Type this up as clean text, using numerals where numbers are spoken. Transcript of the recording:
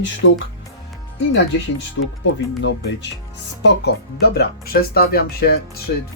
Sztuk i na 10 sztuk powinno być spoko. Dobra, przestawiam się. 3,